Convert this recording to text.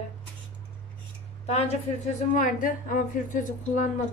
Daha önce fritözüm vardı ama fritözü kullanmadım.